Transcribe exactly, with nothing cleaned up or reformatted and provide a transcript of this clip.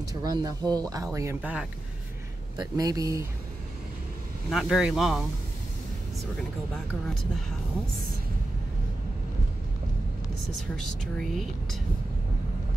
To run the whole alley and back, but maybe not very long. So we're gonna go back around to the house. This is her street.